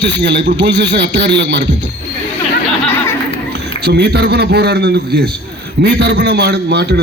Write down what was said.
స్టేషన్కి వెళ్ళాలి. ఇప్పుడు పోలీస్ స్టేషన్ అత్తగారిలోకి మారిపోతారు. సో మీ తరఫున పోరాడినందుకు కేసు, మీ తరఫున మాట్లాడిన.